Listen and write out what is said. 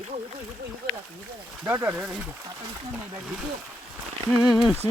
डर डर.